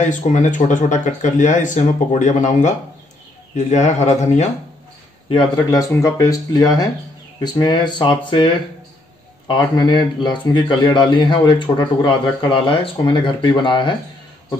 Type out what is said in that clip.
इसको मैंने छोटा छोटा कट कर लिया है, इससे मैं पकौड़ियाँ बनाऊंगा। ये लिया है हरा धनिया, ये अदरक लहसुन का पेस्ट लिया है, इसमें 7 से 8 मैंने लहसुन की कलियाँ डाली हैं और एक छोटा टुकड़ा अदरक का डाला है। इसको मैंने घर पे ही बनाया है। और